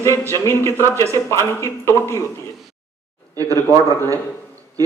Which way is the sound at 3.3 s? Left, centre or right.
Right.